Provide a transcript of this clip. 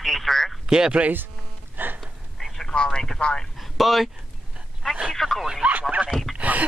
You through? Yeah, please. Thanks for calling. Goodbye. Bye. Thank you for calling 118.